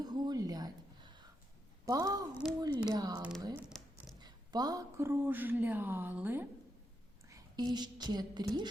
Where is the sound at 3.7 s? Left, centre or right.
Centre.